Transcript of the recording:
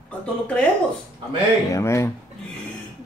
¿Cuánto lo creemos? Amén. Amén.